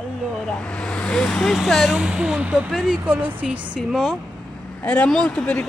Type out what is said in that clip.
Allora, questo era un punto pericolosissimo, era molto pericoloso.